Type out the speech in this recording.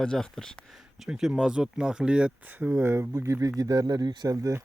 Olacaktır. Çünkü mazot, nakliyet bu gibi giderler yükseldi.